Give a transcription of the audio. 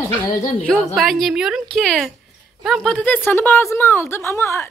Yok, ben yemiyorum ki. Ben patates sanıp ağzıma aldım ama.